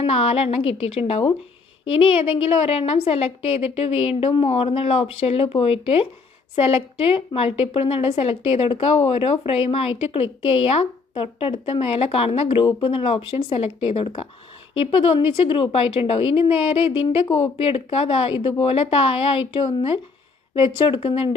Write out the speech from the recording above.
നാലെണ്ണം കിട്ടിയിട്ടുണ്ടാവും. ഇനി ഏതെങ്കിലും ഒരെണ്ണം സെലക്ട് ചെയ്തിട്ട് വീണ്ടും മോർ എന്നുള്ള ഓപ്ഷനിൽ പോയിട്ട് സെലക്ട് മൾട്ടിപ്പിൾ എന്നുള്ളത് സെലക്ട് ചെയ്ത് കൊടുക്കുക. ഓരോ ഫ്രെയിമായിട്ട് ക്ലിക്ക് ചെയ്യുക. തൊട്ടടുത്ത് മേലെ കാണുന്ന ഗ്രൂപ്പ് എന്നുള്ള ഓപ്ഷൻ സെലക്ട് ചെയ്ത് കൊടുക്കുക. ഇപ്പോൾ ഇതൊന്നിച്ച് ഗ്രൂപ്പായിട്ടുണ്ടാവും. ഇനി നേരെ ഇതിന്റെ കോപ്പി എടുക്കുക. ഇതുപോലെ താഴെയായിട്ട് ഒന്ന് വെച്ച് കൊടുക്കുന്നുണ്ട്.